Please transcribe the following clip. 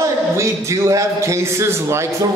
But we do have cases like the